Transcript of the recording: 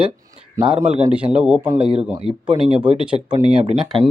Normal கண்டிஷனில் ஓப்பனில் இருக்கும். இப்போ நீங்கள் போயிட்டு செக் பண்ணீங்க அப்படின்னா.